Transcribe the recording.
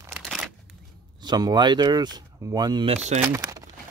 Some lighters, one missing.